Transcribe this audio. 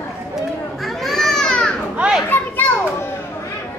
Oi.